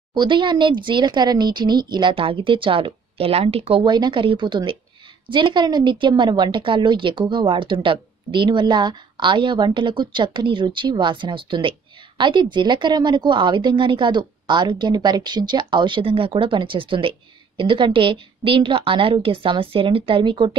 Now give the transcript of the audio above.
ఉదయాన్నే జీలకర్ర నీటిని ఇలా తాగితే చాలు, ఎలాంటి కొవ్వైనా కరిగిపోతుంది. జీలకర్రను నిత్యం మన వంటకాల్లో ఎక్కువగా వాడుతుంటాం. దీనివల్ల ఆయా వంటలకు చక్కని రుచి, వాసన వస్తుంది. అయితే జీలకర్ర మనకు ఆ విధంగానే కాదు, ఆరోగ్యాన్ని పరీక్షించే ఔషధంగా కూడా పనిచేస్తుంది. ఎందుకంటే దీంట్లో అనారోగ్య సమస్యలను తరిమి కొట్టే